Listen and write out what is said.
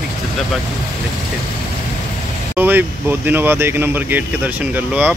ठीक चल रहा है, बाकी देखते हैं। तो भाई बहुत दिनों बाद एक नंबर गेट के दर्शन कर लो आप।